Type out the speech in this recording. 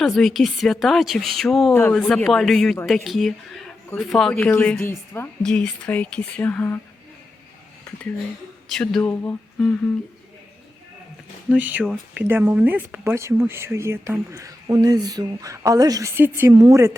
Якісь свята чи в що Так, бо є десь, запалюють бачу. такі Коли проходять факели. якісь дійства. Дійства якісь, ага. Подиви, чудово. Угу. Ну що, підемо вниз, побачимо, що є там унизу. Але ж усі ці мури.